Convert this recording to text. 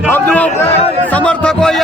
આમ જુઓ, સમર્થકો.